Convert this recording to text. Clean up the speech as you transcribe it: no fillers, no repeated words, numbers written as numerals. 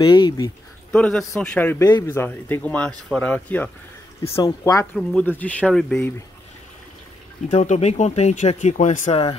Baby. Todas essas são Cherry Babies, ó. E tem com uma haste floral aqui, ó. E são 4 mudas de Cherry Baby. Então eu tô bem contente aqui com essa.